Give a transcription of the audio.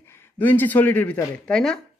2 ইঞ্চি সলিডের ভিতরে, তাই না?